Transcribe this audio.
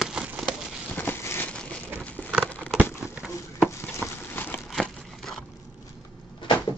Open it.